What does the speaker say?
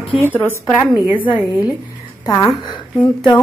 Aqui, trouxe pra mesa ele, tá? Então,